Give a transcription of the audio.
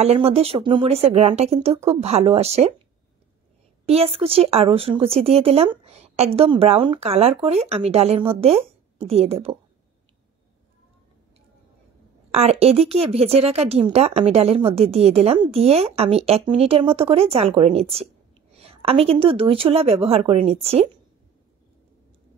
ডালের মধ্যে শুকনো মরিচের গ্রানটা কিন্তু খুব ভালো আসে। পেঁয়াজ কুচি আর রসুন কুচি দিয়ে দিলাম। একদম ব্রাউন কালার করে আমি ডালের মধ্যে দিয়ে দেব। আর এদিকে ভেজে রাখা ডিমটা আমি ডালের মধ্যে দিয়ে দিলাম। দিয়ে আমি 1 মিনিটের মতো করে জাল করে নিচ্ছি। আমি কিন্তু দুই চুলা ব্যবহার করে নিচ্ছি।